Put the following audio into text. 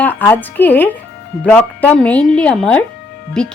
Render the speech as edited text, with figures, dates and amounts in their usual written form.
আজকের ব্লগটা মেইনলি আমার।